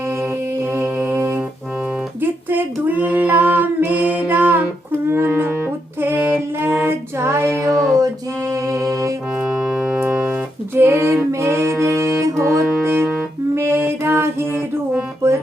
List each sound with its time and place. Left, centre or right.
0.2 s music: right
2.2 s singing: right
4.9 s music: right
6.0 s female singing: right
7.7 s music: centre
7.9 s music: right
9.4 s music: centre
10.1 s music: right
10.8 s music: right
12.8 s music: right